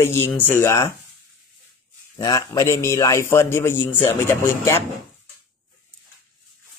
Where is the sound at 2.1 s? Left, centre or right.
Centre.